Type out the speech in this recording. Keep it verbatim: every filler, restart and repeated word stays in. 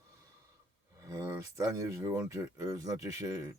Wstaniesz, wyłączy, znaczy się.